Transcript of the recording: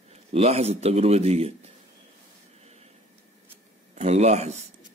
لاحظ التجربة ديت، هنلاحظ.